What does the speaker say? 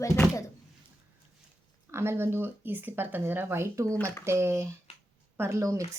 Velvet ಅದು. ಆಮೇಲೆ ಒಂದು ಈ ಸ್ಲಿಪ್ಪರ್ ತಂದಿದ್ದಾರೆ, ವೈಟು ಮತ್ತು ಪರ್ಲು ಮಿಕ್ಸ್.